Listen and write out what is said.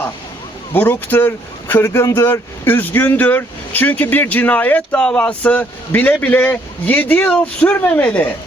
Buruktur, kırgındır, üzgündür. Çünkü bir cinayet davası bile bile 7 yıl sürmemeli.